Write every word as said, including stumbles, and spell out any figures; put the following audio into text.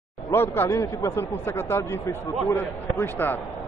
Blog do Carlinhos aqui conversando com o secretário de Infraestrutura do Estado.